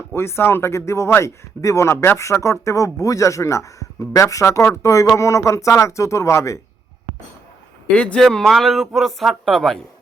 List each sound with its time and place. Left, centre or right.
0.1 s speech: left
7.9 s speech: centre